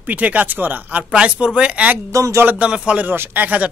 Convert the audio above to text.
পিঠে কাজ করা। আর প্রাইস পড়বে একদম জলের দামে ফলের রস 1000।